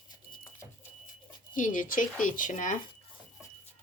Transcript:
İyice çekti içine.